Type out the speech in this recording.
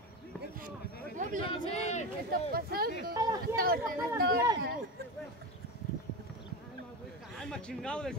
Háblense, ¿qué está pasando? La torta, la torta. Calma, chingado.